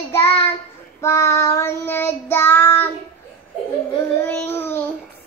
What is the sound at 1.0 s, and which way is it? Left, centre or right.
Child singing, centre.